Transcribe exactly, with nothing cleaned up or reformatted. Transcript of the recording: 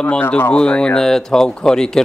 ماندووبوون هاوکاری.